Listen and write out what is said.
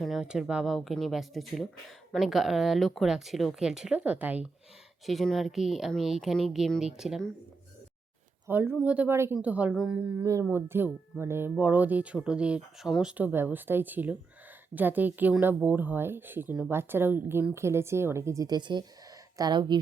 হচ্ছে ওর বাবা ওকে নিয়ে ব্যস্ত ছিল, মানে লক্ষ্য রাখছিল, ও খেলছিল তো তাই সেই জন্য আর কি আমি এইখানেই গেম দেখছিলাম। হলরুম হতে পারে, কিন্তু হলরুমের মধ্যেও মানে বড়দের ছোটোদের সমস্ত ব্যবস্থাই ছিল, যাতে কেউ না বোর হয় সেই জন্য বাচ্চারাও গেম খেলেছে, অনেকে জিতেছে, তারাও।